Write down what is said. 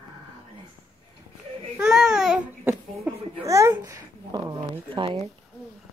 Mommy. Oh, you tired?